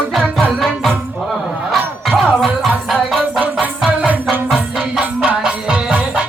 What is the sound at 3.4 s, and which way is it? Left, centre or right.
Music, right.